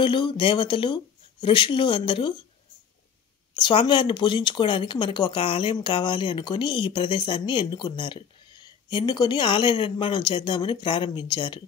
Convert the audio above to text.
దేవతలు, ఋషులు అందరూ స్వామివారిని పూజించుకోవడానికి మనకు ఒక ఆలయం కావాలి అనుకొని ఈ ప్రదేశాన్ని ఎన్నుకున్నారు. ఎన్నుకొని ఆలయ నిర్మాణం చేద్దామని ప్రారంభించారు.